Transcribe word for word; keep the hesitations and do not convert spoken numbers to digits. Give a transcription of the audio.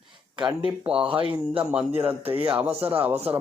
கண்டிப்பாக இந்த மந்திரத்தை அவசர அவசர.